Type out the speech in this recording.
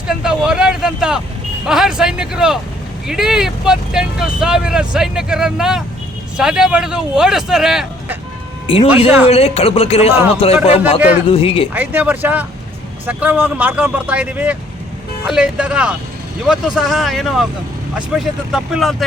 ಅಂತ ಹೋರಾಡಿದಂತ ಮಹರ್ ಸೈನಿಕರು ಇಡೀ 28,000 ಸೈನಿಕರನ್ನ ಸದೆ ಬಡಿದು ಓಡಿಸ್ತಾರೆ. ಇನ್ನು ಇದೇ ವೇಳೆ ಕಡಬಲಕೆರೆ ಹನುಮಂತರಾಯಪ್ಪ ಮಾತಾಡಿದ್ದು ಹೀಗೆ. 5ನೇ ವರ್ಷ ಸಕ್ರಮವಾಗಿ ಮಾಡ್ಕೊಂಡು ಬರ್ತಾ ಇದ್ದೀವಿ. ಅಲ್ಲೇ ಇದ್ದಾಗ ಇವತ್ತು ಸಹ ಏನು ಅಸ್ಪೃಶ್ಯತೆ ತಪ್ಪಿಲ್ಲ ಅಂತ.